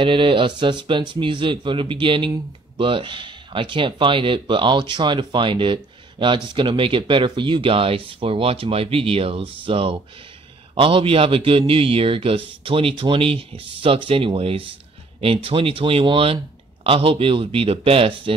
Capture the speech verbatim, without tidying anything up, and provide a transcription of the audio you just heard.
Edited a suspense music from the beginning, but I can't find it, but I'll try to find it. And I'm just gonna make it better for you guys for watching my videos. So I hope you have a good new year, 'cause twenty twenty sucks anyways. In twenty twenty-one, I hope it will be the best.